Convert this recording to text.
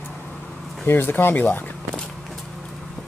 Here's the Combilok.